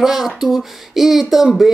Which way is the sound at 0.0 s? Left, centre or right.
Centre.